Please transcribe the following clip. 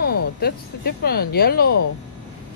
That's different. Yellow.